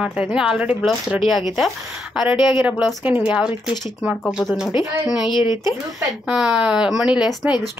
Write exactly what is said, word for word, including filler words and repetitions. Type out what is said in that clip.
ಮಾಡ್ತಾಯಿದ್ದೀನಿ. Already blouse ready ಆಗಿದೆ. ಆ ರೆಡಿಯಾಗಿರೋ ಬ್ಲೌಸ್ಗೆ ನೀವು ಯಾವ ರೀತಿ ಸ್ಟಿಚ್ ಮಾಡ್ಕೋಬೋದು ನೋಡಿ. ಈ ರೀತಿ ಮಣಿ ಲೇಸ್ನ ಇದಿಷ್ಟು.